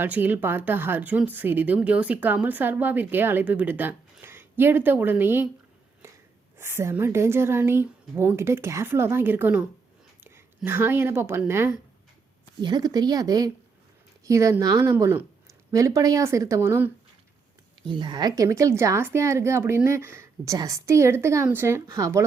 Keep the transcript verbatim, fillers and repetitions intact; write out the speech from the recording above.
காட்சியில் பார்த்த அர்ஜுன் சிறிதும் யோசிக்காமல் சர்வாவிற்கே அழைப்பு விடுத்தான். எடுத்த உடனேயே, செம டேஞ்சர் ராணி, உன்கிட்ட கேர்ஃபுல்லாக தான் இருக்கணும். நான் என்னப்பா பண்ணேன்? எனக்கு தெரியாதே. இதை நான் நம்பணும். வெளிப்படையாக சிரித்தவனும், இல்லை கெமிக்கல் ஜாஸ்தியாக இருக்குது அப்படின்னு ஜஸ்ட்டு எடுத்து காமிச்சேன், அவ்வளோ.